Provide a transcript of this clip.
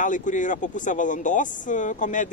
Kurie yra po pusę valandos komedija.